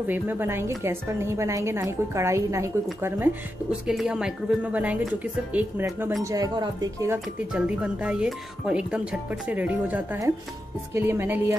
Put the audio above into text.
में बनाएंगे, गैस पर नहीं बनाएंगे, ना ही कोई कढ़ाई ना ही कोई कुकर में। तो उसके लिए हम माइक्रोवेव में बनाएंगे जो कि सिर्फ 1 मिनट में बन जाएगा। और आप देखिएगा कितनी जल्दी बनता है ये और एकदम झटपट से रेडी हो जाता है। इसके लिए मैंने लिया